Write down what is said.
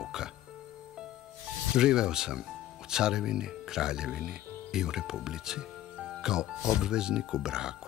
Živeo sam u carevini, kraljevini i u republici, kao obveznik u braku.